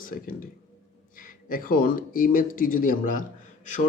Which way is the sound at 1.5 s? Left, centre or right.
Left.